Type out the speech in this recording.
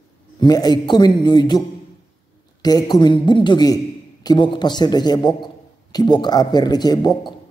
Mais ay commune ñooy jóg, te commune buñ jógee, ki bokk Pastef da cee bokk, ki bokk APR da cee bokk.